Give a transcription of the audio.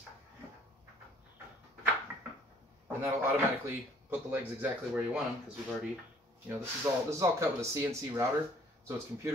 And that'll automatically put the legs exactly where you want them, because we've already, you know, this is all cut with a CNC router, so it's computer.